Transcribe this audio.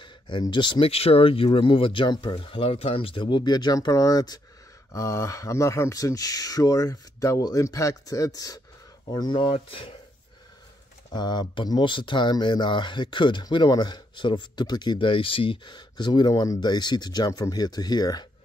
And just make sure you remove a jumper. A lot of times there will be a jumper on it. I'm not 100% sure if that will impact it or not. But most of the time, and it could. We don't want to sort of duplicate the AC because we don't want the AC to jump from here to here.